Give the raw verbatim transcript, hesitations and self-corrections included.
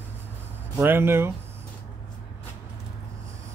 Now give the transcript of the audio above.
Brand new.